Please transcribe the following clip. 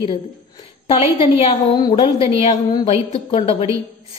தலை தனியாகவும் உடல் தனியாகவும் வைத்து கொண்டபடி.